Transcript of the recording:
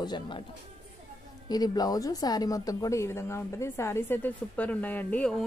అనమాట. ఇది బ్లౌజు. శారీ మొత్తం కూడా ఈ విధంగా ఉంటుంది. శారీస్ అయితే సూపర్ ఉన్నాయండి.